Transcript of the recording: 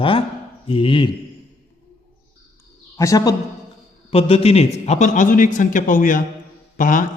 येईल. अशा पद्धतीनेच आपण अजून एक संख्या पाहूया. पहा.